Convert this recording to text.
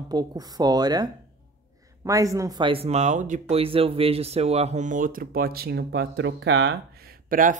Um pouco fora, mas não faz mal. Depois eu vejo se eu arrumo outro potinho para trocar, para